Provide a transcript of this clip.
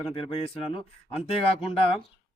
తెలియజేస్తున్నాను. అంతేకాకుండా.